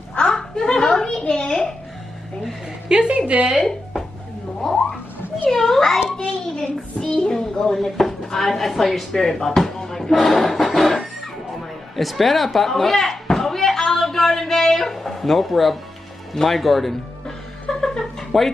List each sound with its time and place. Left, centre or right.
0.3 s a sound: centre
2.9 s a woman's voice: right
4.6 s music: centre
5.5 s child singing: centre
7.3 s speech: centre
9.2 s chopping: centre
10.2 s music: centre
11.9 s a sound: centre
16.3 s speech: centre
17.6 s a sound: centre